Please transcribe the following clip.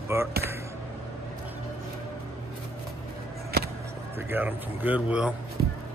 Buck. They got them from Goodwill.